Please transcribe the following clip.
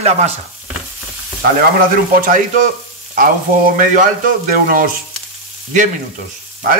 La masa. O sea, le vamos a hacer un pochadito a un fuego medio alto de unos 10 minutos, ¿vale?